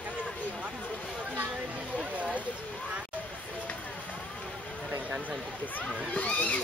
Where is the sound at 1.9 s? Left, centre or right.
Right.